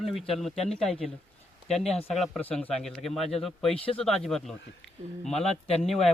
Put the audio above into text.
विचारलं, मग त्यांनी काय केलं? त्यांनी हा सगळा प्रसंग सांगितला की माझ्याजवळ पैसेच अजिबात नव्हते, मला त्यांनी.